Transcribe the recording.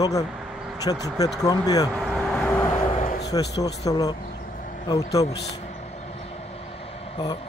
Toga 4-5 kombija, sve su ostalo autobusi. Pa.